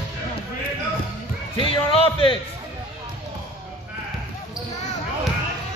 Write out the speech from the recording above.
T, you're on offense.